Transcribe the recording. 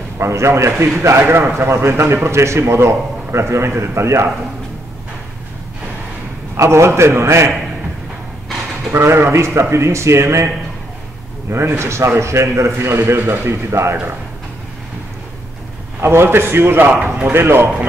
Quando usiamo gli activity diagram stiamo rappresentando i processi in modo relativamente dettagliato. A volte non è, o per avere una vista più d'insieme, non è necessario scendere fino al livello dell'activity diagram. A volte si usa un modello come